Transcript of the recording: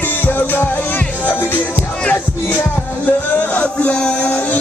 Alright. Every day Jah bless me, I love life.